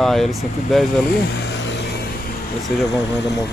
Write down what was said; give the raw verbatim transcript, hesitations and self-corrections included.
A L cento e dez ali. Vocês já vão vendo a movimentação.